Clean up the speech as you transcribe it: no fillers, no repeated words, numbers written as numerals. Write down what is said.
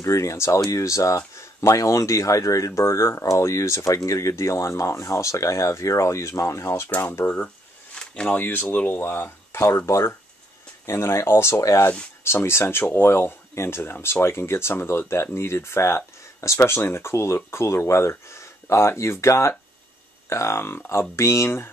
Ingredients. I'll use my own dehydrated burger, or I'll use, if I can get a good deal on Mountain House like I have here, I'll use Mountain House ground burger, and I'll use a little powdered butter, and then I also add some essential oil into them so I can get some of that needed fat, especially in the cooler weather. You've got a bean.